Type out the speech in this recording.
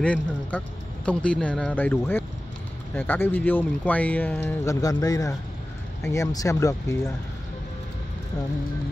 Nên các thông tin này là đầy đủ hết. Các cái video mình quay gần gần đây là anh em xem được thì.